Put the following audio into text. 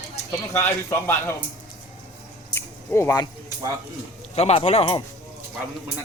สมราคาไอ้2 บาทครับผม โอ้หวาน ว้าว 2 บาทพอแล้วห้อง ว้าวมัน